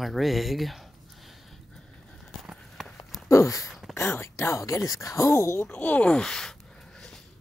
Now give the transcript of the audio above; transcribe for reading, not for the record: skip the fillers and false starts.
My rig. Oof, golly dog, it is cold. Oof.